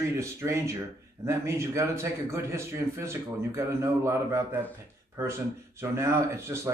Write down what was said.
Treat a stranger, and that means you've got to take a good history and physical, and you've got to know a lot about that person. So now it's just like